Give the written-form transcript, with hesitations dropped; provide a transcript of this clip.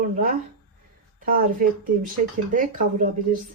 Sonra tarif ettiğim şekilde kavurabilirsiniz.